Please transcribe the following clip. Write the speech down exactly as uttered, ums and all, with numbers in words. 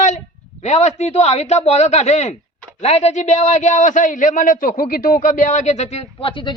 વ્યવસ્થિત તું આવી રીતના બોલો કાઢે. લાઈટ હજી બે વાગે આવે છે, એટલે મને ચોખ્ખું કીધું કે બે વાગે જતી પહોંચી જજે.